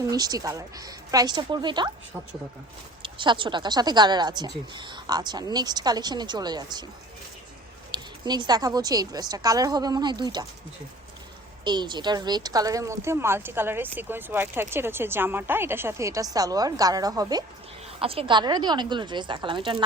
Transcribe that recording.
মিষ্টি কালার। প্রাইসটা পড়বে এটা 700 টাকা। 700 টাকা, সাথে গারারা আছে। জি। আচ্ছা, নেক্সট কালেকশনে চলে যাচ্ছি। নেক্সট দেখাবো হচ্ছে এই ড্রেসটা। কালার হবে মনে হয় দুইটা। জি। এই যেটা রেড কালারের মধ্যে মাল্টি কালারের সিকোয়েন্স ওয়ার্ক থাকছে। এটা হচ্ছে জামাটা, এটার সাথে এটা সালোয়ার, গারারা হবে। আজকে গারারা দিয়ে অনেকগুলো ড্রেস দেখালাম। এটা।